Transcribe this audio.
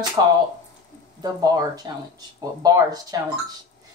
It's called the Bar Challenge, or Bars Challenge.